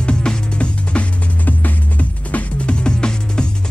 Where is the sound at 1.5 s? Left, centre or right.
Left.